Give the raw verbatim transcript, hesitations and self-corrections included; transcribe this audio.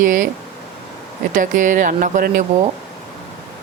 এটাকে রান্না করে নেব।